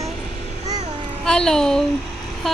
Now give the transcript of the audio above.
Hello.